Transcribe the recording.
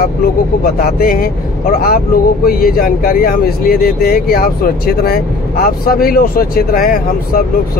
आप लोगों को बताते हैं और आप लोगों को ये जानकारियाँ हम इसलिए देते हैं कि आप सुरक्षित रहें, आप सभी लोग सुरक्षित रहें, हम सब लोग।